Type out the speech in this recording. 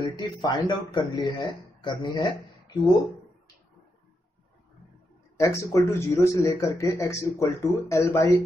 Find out करनी है कि वो x equal to 0 से लेकर के x equal to L by